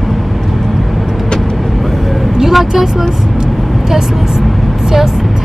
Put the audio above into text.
You like Teslas? Teslas?